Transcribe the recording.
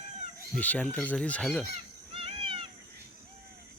विषयांतर जरी झालं.